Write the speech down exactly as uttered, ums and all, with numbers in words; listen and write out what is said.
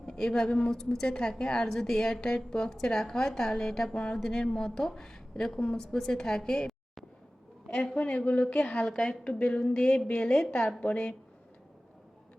এভাবে মুচমুচে থাকে। আর যদি এয়ারটাইট বক্সে রাখা হয় তাহলে এটা পনেরো দিনের মতো এরকম মুচমুচে থাকে। এখন এগুলোকে হালকা একটু বেলুন দিয়ে বেলে তারপরে।